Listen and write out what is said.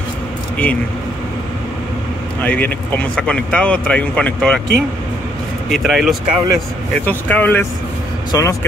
In. Ahí viene cómo está conectado. Trae un conector aquí y trae los cables. Estos cables son los que